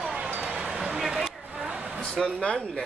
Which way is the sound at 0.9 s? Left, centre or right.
Centre.